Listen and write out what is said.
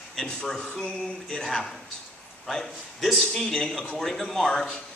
and for whom it happened, right? This feeding, according to Mark,